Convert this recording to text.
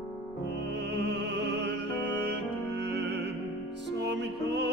Alle dem, som jeg.